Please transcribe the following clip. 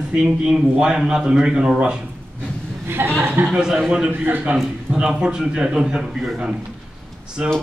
Thinking why I'm not American or Russian. Because I want a bigger country, but unfortunately I don't have a bigger country. So.